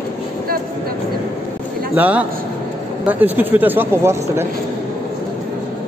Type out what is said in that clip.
Stop, stop, c'est bon. Là, bah, est-ce que tu peux t'asseoir pour voir, s'il te plaît?